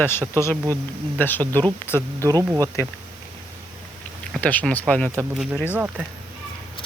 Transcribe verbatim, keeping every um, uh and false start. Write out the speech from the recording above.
Ще теж буду дещо доруб, це дорубувати. Те, що на складі, те буду дорізати.